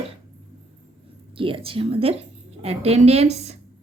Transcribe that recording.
কি আছে আমাদের? অ্যাটেন্ডেন্স।